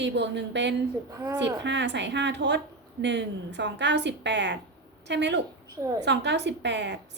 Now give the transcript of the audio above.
4บวก1เป็น 15 15ใส่5ทด1 2 9 18ใช่ไหมลูก ใช่ 2 9 18